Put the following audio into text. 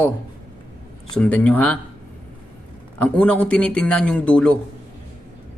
Sundan nyo ha. Ang una kong tinitingnan yung dulo.